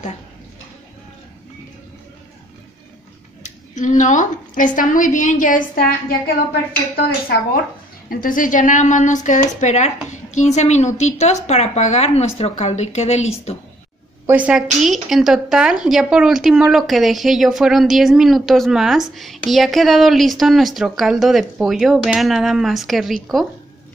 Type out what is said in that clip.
No, está muy bien, ya está, ya quedó perfecto de sabor. Entonces ya nada más nos queda esperar 15 minutitos para apagar nuestro caldo y quede listo. Pues aquí en total, ya por último lo que dejé yo fueron 10 minutos más y ya ha quedado listo nuestro caldo de pollo. Vean nada más qué rico.